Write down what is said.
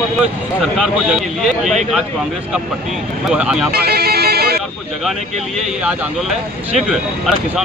सरकार को जगह के लिए ये एक आज कांग्रेस का प्रति यहाँ पर है और सरकार को जगाने के लिए ये आज आंदोलन है। शीघ्र किसान।